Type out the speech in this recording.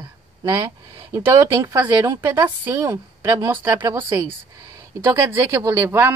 né? Então, eu tenho que fazer um pedacinho pra mostrar pra vocês. Então, quer dizer que eu vou levar